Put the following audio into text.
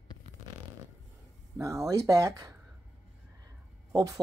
Now he's back. Hopefully.